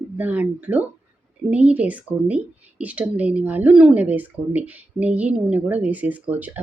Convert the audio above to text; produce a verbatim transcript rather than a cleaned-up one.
దాంట్లో నెయ్యి వేసుకోండి. ఇష్టం లేని వాళ్ళు నూనె వేసుకోండి. నెయ్యి నూనె కూడా వేసేసుకోవచ్చు.